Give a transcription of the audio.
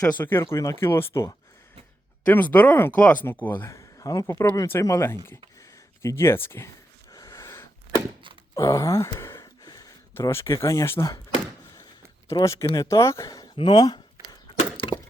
Ще сокиркою на кіло 100. Тим здоровим класно коле. А ну попробуємо цей маленький. Такий дєтський. Ага. Трошки, звісно, трошки не так, но.